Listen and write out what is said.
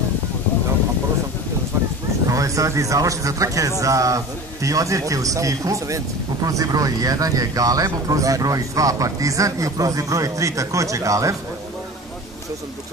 Ovo je sad i završnica trke za pionirke u skifu. U pruzi broj 1 je Galeb, u pruzi broj 2 Partizan i u pruzi broj 3 takođe Galeb.